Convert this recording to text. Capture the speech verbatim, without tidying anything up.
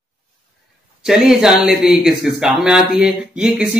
चलिए जान लेते हैं किस किस काम में आती है। ये किसी।